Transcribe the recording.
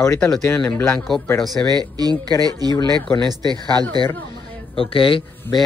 Ahorita lo tienen en blanco, pero se ve increíble con este halter, ¿ok?